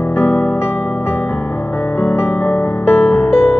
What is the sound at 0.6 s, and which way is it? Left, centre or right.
Music, left.